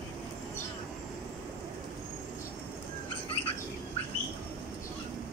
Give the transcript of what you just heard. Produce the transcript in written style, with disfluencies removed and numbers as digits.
(no speech)